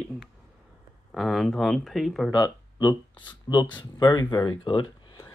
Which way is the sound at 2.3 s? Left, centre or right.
Left.